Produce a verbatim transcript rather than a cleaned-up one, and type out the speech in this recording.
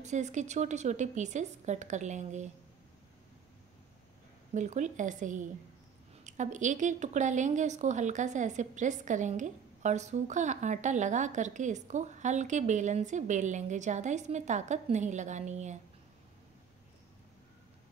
से इसके छोटे छोटे पीसेस कट कर लेंगे, बिल्कुल ऐसे ही। अब एक एक टुकड़ा लेंगे, उसको हल्का सा ऐसे प्रेस करेंगे और सूखा आटा लगा करके इसको हल्के बेलन से बेल लेंगे। ज़्यादा इसमें ताकत नहीं लगानी है।